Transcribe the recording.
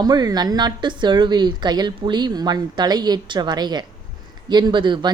தமிழ் நன்னாட்டுச் செழுவில் கயல்புலி மண் தலை ஏற்ற வரைக என்பது.